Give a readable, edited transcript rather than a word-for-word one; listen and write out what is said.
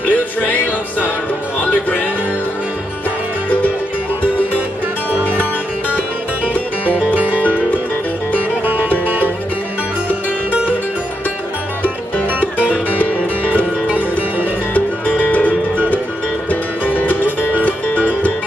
Blue trail of sorrow on the ground.